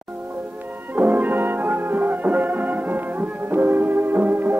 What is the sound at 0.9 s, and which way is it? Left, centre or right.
Music, right.